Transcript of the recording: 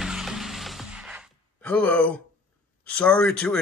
Hello. Sorry to